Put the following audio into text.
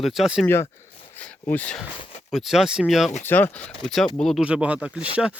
Оця сім'я, ось оця сім'я, оця було дуже багато кліща.